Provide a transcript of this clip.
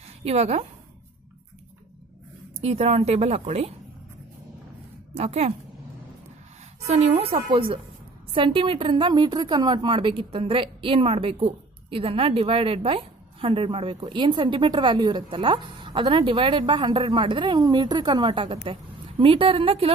ಇವಾಗ ಈ ಥರ ಒಂದು ಟೇಬಲ್ ಹಾಕೊಳ್ಳಿ. ಓಕೆ, ಸೊ ನೀವು ಸಪೋಸ್ ಸೆಂಟಿಮೀಟ್ರಿಂದ ಮೀಟ್ರ್ ಕನ್ವರ್ಟ್ ಮಾಡಬೇಕಿತ್ತಂದ್ರೆ ಏನು ಮಾಡಬೇಕು? ಇದನ್ನು divided by 100 ಮಾಡಬೇಕು. ಏನು ಸೆಂಟಿಮೀಟರ್ ವ್ಯಾಲ್ಯೂ ಇರುತ್ತಲ್ಲ, ಅದನ್ನು ಡಿವೈಡೆಡ್ ಬೈ 100 ಮಾಡಿದ್ರೆ ನಿಮ್ಗೆ ಮೀಟ್ರ್ ಕನ್ವರ್ಟ್ ಆಗುತ್ತೆ. ಮೀಟರಿಂದ ಕಿಲೋ.